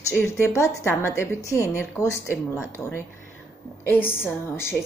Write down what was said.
სჭირდებათ დამატებითი ენერგოსტიმულატორი. ეს.